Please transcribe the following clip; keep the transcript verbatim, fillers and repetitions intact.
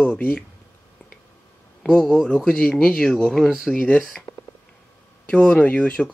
曜日午後ろくじにじゅうごふん過ぎです。今日の夕食。